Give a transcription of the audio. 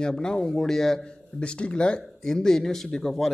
அப்படின்னா உங்களுடைய டிஸ்ட்ரிக்டில் எந்த யூனிவர்சிட்டிக்கோ, ஃபார்